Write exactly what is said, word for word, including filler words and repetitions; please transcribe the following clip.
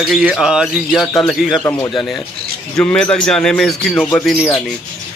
कि ये आज या कल ही ख़त्म हो जाने हैं, जुम्मे तक जाने में इसकी नौबत ही नहीं आनी।